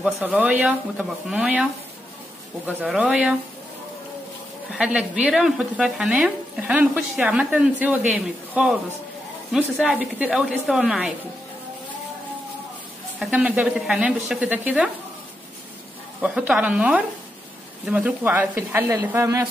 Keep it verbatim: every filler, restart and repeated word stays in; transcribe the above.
وبصلايه وطماطمايه وجزرايه في حله كبيرة، ونحط فيها الحمام. الحمام يخش عامة سوا جامد خالص، نص ساعة بالكتير قوي تلاقيه استوى معاكي. هكمل بقى الحمام بالشكل ده كده واحطه على النار زي ما قلت لكم في الحلة اللي فيها مية.